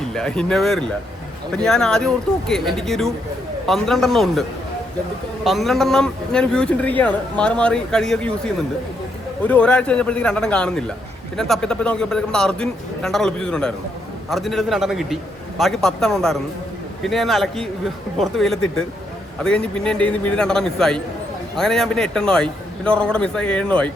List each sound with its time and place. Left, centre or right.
0.1 s a man's voice: centre